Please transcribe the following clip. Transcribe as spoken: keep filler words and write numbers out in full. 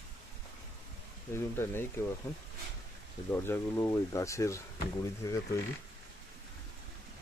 এই রুমটা নেই কেউ এখন। এই দরজাগুলো ওই গাছের গুঁড়ি থেকে তৈরি।